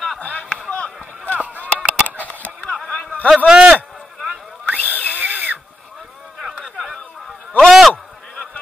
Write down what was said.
חבר'ה! וואו!